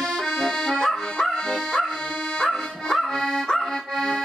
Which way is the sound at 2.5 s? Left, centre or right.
Centre.